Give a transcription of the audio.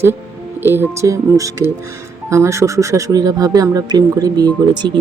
এই হচ্ছে মুশকিল। আমার শ্বশুর শাশুড়িরা ভাবে আমরা প্রেম করে বিয়ে করেছি।